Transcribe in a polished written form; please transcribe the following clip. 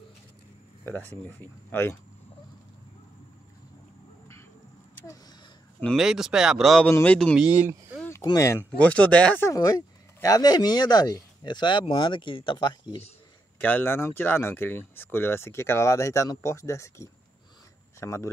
Pedacinho, meu filho. Olha aí. No meio dos pés abroba, no meio do milho, comendo. Gostou dessa, foi? É a mesminha, Davi. É só a banda que tá partida. Aquela lá não vamos tirar não, que ele escolheu essa aqui. Aquela lá daí tá no poste dessa aqui. Chamadura.